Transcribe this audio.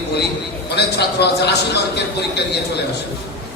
বলি, অনেক ছাত্র আছে 80 মার্কের পরীক্ষা দিয়ে চলে আসে।